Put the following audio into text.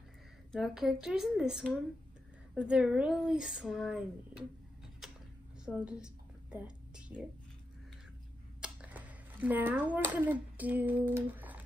No characters in this one, but they're really slimy. So I'll just put that here. Now we're gonna do.